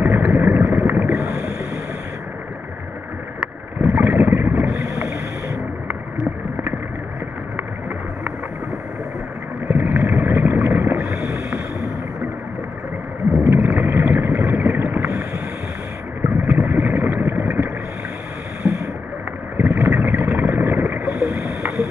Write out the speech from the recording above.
(no speech)